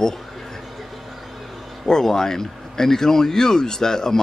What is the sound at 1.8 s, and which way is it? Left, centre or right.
Speech, centre.